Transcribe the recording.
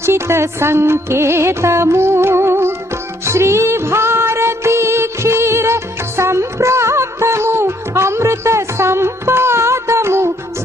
సంకేతము. Shri Bharati Ksheera సంప్రాప్తము Amrutha సంపాతము.